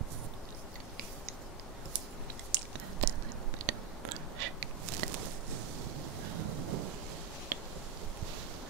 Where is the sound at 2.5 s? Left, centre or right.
Right.